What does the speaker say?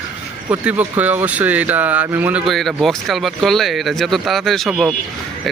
কর্তৃপক্ষ অবশ্যই এটা আমি মনে করি এটা বক্স কালভার্ট করলে এটা যত তাড়াতাড়ি সম্ভব।